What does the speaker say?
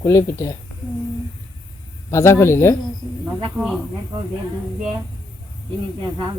কুলি পিঠে ভাজা খুলি না? ভাজা খুলি, নারকেল দিয়ে, দুধ দিয়ে, চিনি দিয়ে, জাল।